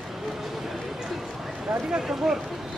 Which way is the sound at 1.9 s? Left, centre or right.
Right.